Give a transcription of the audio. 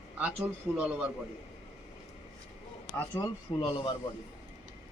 আঁচল ফুল all over body, আঁচল ফুল all over body.